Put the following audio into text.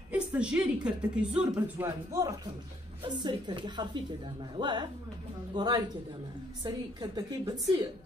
ئێستا ژێری کەرتەکەی زۆر بە جوانی بۆ ڕەقەمە، بەس سەری کەرتی حەرفی تێدامایە، وایە؟ گۆڕاوی تێدامایە. سەری کەرتەکەی بە چ؟